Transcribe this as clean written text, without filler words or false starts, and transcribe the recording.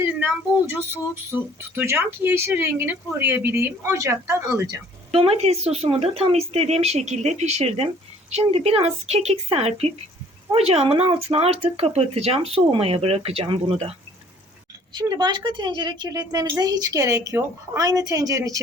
Üzerinden bolca soğuk su tutacağım ki yeşil rengini koruyabileyim. Ocaktan alacağım. Domates sosumu da tam istediğim şekilde pişirdim. Şimdi biraz kekik serpip ocağımın altına artık kapatacağım. Soğumaya bırakacağım bunu da. Şimdi başka tencere kirletmemize hiç gerek yok. Aynı tencerenin